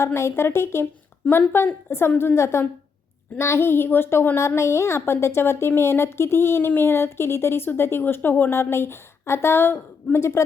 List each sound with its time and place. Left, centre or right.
0.0 s a woman's voice: left